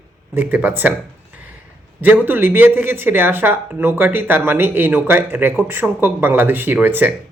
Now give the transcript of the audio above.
দেখতে পাচ্ছেন। যেহেতু লিবিয়া থেকে ছেড়ে আসা নৌকাটি, তার মানে এই নৌকায় রেকর্ড সংখ্যক বাংলাদেশি রয়েছে।